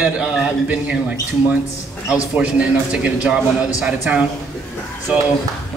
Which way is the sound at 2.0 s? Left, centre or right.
Centre.